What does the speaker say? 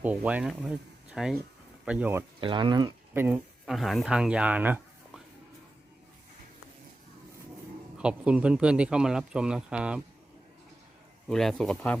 ปลูกไว้นะไว้ใช้ประโยชน์เวลานั้นเป็นอาหารทางยานะ ขอบคุณเพื่อนๆที่เข้ามารับชมนะครับ ดูแลสุขภาพ